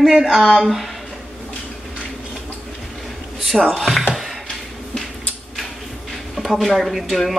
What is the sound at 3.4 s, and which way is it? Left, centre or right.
Speech, centre.